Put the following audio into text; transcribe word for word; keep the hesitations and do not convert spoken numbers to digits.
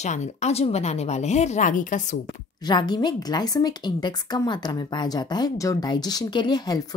Channel. आज हम बनाने वाले हैं रागी का सूप। रागी में ग्लाइसेमिक इंडेक्स कम मात्रा में पाया जाता है, जो डाइजेशन के लिए हेल्पफुल।